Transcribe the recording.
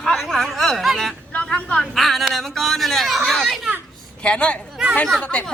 ข้างหลังเออนั่นแหละ ลองทำก่อน นั่นแหละมังกรนั่นแหละเยี่ยมแขนด้วยให้เป็น step.